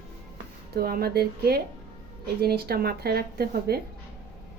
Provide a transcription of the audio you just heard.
তো আমাদেরকে এই জিনিসটা মাথায় রাখতে হবে।